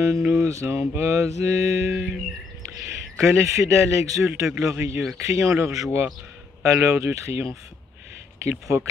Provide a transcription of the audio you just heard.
Nous embraser. Que les fidèles exultent glorieux, criant leur joie à l'heure du triomphe. Qu'ils proclament.